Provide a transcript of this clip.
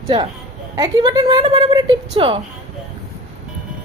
যা, একই বাটন কেন বারে বারে টিপছ?